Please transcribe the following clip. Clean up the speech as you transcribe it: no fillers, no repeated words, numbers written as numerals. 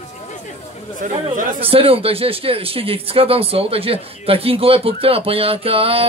7, takže ještě děcka tam jsou, takže tatínkové pojďte na paňáka.